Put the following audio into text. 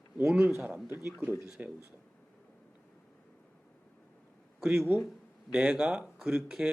오는 사람들 이끌어 주세요, 우선. 그리고 내가 그렇게.